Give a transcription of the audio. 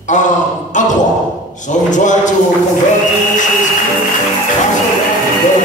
En droit. So we try to convert English.